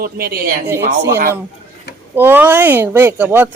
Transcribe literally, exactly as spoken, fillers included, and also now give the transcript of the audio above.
รถแม่แดง เอฟซีนำโอ้ยเวกกับว่า